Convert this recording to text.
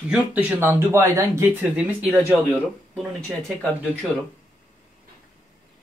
Yurt dışından, Dubai'den getirdiğimiz ilacı alıyorum. Bunun içine tekrar bir döküyorum.